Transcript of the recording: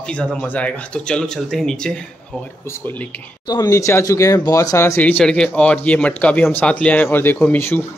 काफ़ी ज़्यादा मज़ा आएगा। तो चलो चलते हैं नीचे और उसको लेके। तो हम नीचे आ चुके हैं बहुत सारा सीढ़ी चढ़ के, और ये मटका भी हम साथ ले आए हैं। और देखो मीशू।